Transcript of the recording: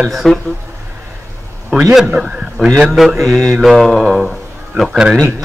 El sur, huyendo, huyendo, y los carreristas.